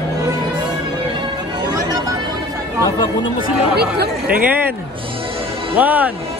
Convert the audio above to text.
Rafa, kunan mo sila. Tingin! One!